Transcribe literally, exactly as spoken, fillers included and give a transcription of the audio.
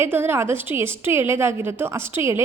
ಅಂದರೆ ಆದಷ್ಟು ಎಷ್ಟು ಎಳೆದಾಗಿರುತ್ತೋ ಅಷ್ಟು ಎಳೆ.